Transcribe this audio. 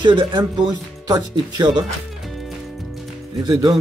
Sure the endpoints touch each other. And if they don't